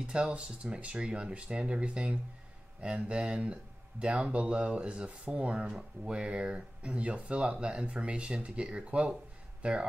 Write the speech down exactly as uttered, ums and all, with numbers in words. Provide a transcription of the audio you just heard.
Details just to make sure you understand everything. And then down below is a form where you'll fill out that information to get your quote. There